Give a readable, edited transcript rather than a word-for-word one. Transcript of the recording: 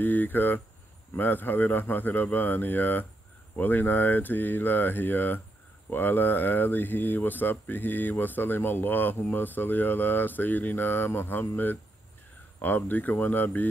مظهر رحمة ربانية والعناية إلهية وعلى آله وصحبه وسلم. اللهم صل على سيدنا محمد عبدك.